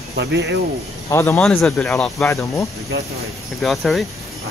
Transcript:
طبيعي. هذا ما نزل بالعراق بعده مو؟ الجاتري. الجاتري.